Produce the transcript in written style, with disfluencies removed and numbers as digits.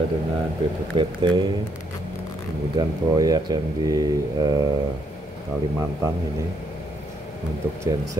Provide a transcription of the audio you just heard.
Dengan BPPT, kemudian proyek yang di Kalimantan ini untuk genset.